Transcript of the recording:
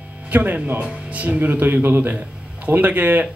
去年のシングルということで、こんだけ。